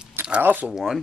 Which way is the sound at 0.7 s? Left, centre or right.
Centre.